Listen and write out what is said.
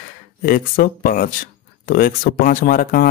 105। तो 105 हमारा कहाँ?